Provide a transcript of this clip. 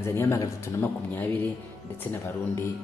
Tanzania 320 ndetse n'Abarundi.